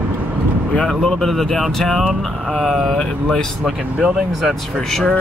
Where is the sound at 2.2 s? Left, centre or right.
Centre.